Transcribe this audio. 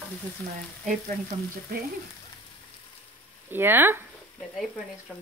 This is my apron from Japan. Yeah? That apron is from